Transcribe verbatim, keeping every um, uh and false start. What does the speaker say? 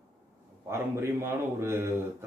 பாரம்பரியமான ஒரு.